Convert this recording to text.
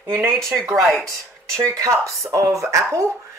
You need to grate 2 cups of apple.